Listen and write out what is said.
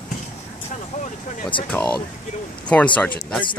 What's it called? Horn Sergeant. That's